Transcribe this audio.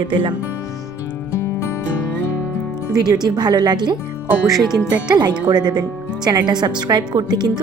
পেলাম। ভিডিওটি ভালো লাগলে অবশ্যই কিন্তু একটা লাইক করে দেবেন। চ্যানেলটা সাবস্ক্রাইব করতে কিন্তু।